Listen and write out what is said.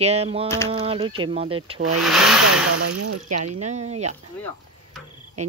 Mua lúc chuyện mòn được thua gì muốn rồi là yêu cha đi nữa vậy.